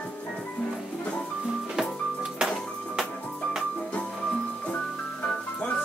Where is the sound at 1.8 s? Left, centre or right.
Centre.